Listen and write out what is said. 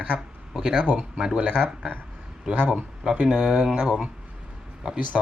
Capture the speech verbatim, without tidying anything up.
นะครับโอเคนะครับผมมาดูเลยครับอ่าดูครับผมรอบที่หนึ่งครับผม รอบที่